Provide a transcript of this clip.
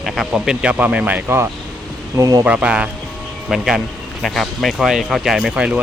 นะครับผมเป็นจปใหม่ ๆ ก็ งูงูปลาปลา เหมือนกันนะครับ ไม่ค่อยเข้าใจไม่ค่อยรู้